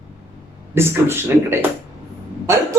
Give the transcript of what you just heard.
டிஸ்கிரிப்ஷனும் கிடையாது. மருத்துவ.